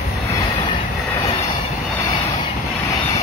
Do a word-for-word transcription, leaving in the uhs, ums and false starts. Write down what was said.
(no speech)